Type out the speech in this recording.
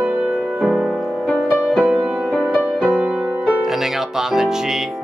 Ending up on the G.